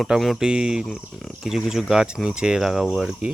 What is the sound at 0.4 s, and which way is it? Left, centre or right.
Speech, centre.